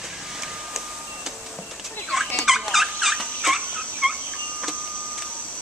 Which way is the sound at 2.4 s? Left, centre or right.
Centre.